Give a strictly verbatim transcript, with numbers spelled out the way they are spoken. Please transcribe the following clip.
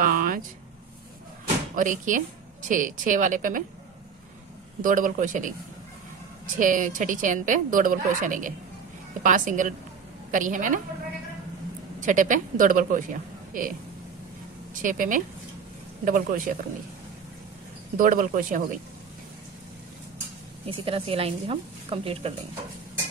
पाँच और एक ये छः, छः वाले पे मैं दो डबल क्रोशिया लेंगे, छः छठी चैन पे दो डबल क्रोशिया लेंगे। ये पांच सिंगल करी है मैंने, छठे पे दो डबल क्रोशिया, ये छः पे मैं डबल क्रोशिया करूँगी, दो डबल क्रोशिया हो गई। इसी तरह से ये लाइन भी हम कंप्लीट कर लेंगे।